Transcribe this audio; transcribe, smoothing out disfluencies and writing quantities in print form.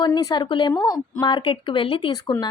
కొన్ని సరుకులేమో మార్కెట్కి వెళ్ళి తీసుకున్నాను.